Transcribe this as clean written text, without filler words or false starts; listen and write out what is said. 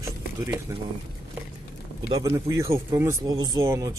Що тут доріг нема. Куди би не поїхав в промислову зону.